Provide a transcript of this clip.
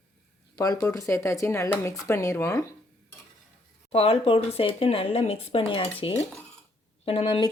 பால் powder சேர்த்தாச்சு. நல்லா mix பண்ணிடுவோம். பால் பவுட்ரு சேர்த்து நல்லா மிக்ஸ் பண்ணியாச்சு. இப்போ நம்ம